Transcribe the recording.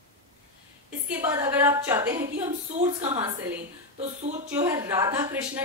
इसके बाद अगर आप चाहते हैं कि हम सूट्स कहाँ से लें, तो सूट जो है राधा कृष्णा।